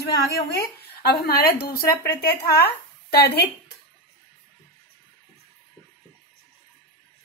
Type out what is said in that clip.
में आगे होंगे। अब हमारा दूसरा प्रत्यय था तद्धित।